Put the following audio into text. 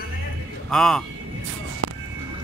हाँ।